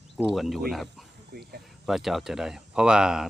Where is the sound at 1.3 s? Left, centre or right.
Right.